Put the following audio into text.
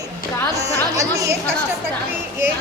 ಅಲ್ಲಿ ಏನು ಕಷ್ಟಪಟ್ವಿ, ಏನು.